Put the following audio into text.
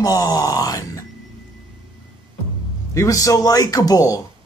On! He was so likable.